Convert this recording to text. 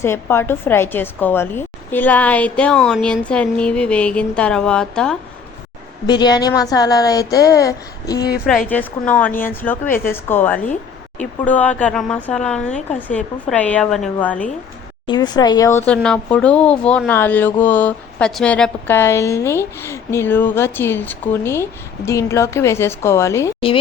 సేపు పాటు ఫ్రై చేసుకోవాలి. ఇలా అయితే ఆనియన్స్ అనేవి వేగిన తర్వాత బిర్యానీ మసాలాలు అయితే ఈ ఫ్రై చేసుకున్న ఆనియన్స్లోకి వేసేసుకోవాలి. ఇప్పుడు ఆ గరం మసాలాలని కాసేపు ఫ్రై అవ్వనివ్వాలి. ఇవి ఫ్రై అవుతున్నప్పుడు ఓ 4 పచ్చిమిరపకాయల్ని నిలువుగా చీల్చుకుని దీంట్లోకి వేసేసుకోవాలి. ఇవి.